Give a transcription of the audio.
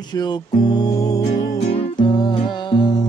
Se oculta.